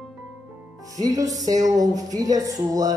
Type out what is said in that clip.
Filho seu ou filha sua.